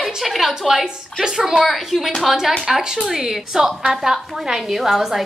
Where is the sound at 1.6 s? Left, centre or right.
Centre.